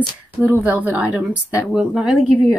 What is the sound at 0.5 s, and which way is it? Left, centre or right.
Speech, right.